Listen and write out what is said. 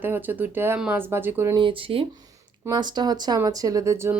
হচ্ছে দুইটা মাছ ভাজি করে নিয়েছি। মাছটা হচ্ছে আমার ছেলেদের জন্য।